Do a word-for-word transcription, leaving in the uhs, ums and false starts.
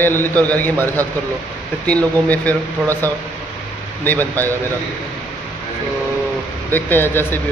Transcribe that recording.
ललित और गर्गी हमारे साथ कर लो, फिर तीन लोगों में फिर थोड़ा सा नहीं बन पाएगा मेरा। तो देखते हैं जैसे भी।